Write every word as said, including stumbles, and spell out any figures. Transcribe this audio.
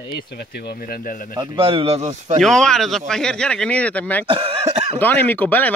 Észrevető valami rendellenesség. Hát belül az az fehér. Jó, várj, ez a fehér, gyereke, nézzétek meg! A Dani, mikor bele.